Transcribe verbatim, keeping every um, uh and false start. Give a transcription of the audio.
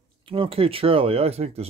Okay, Charlie, I think this